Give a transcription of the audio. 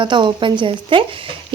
తర్వాత ఓపెన్ చేస్తే.